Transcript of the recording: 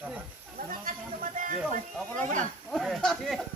Ako lang na.